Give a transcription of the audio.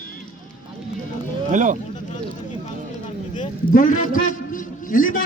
Hello. গোলরক্ষক।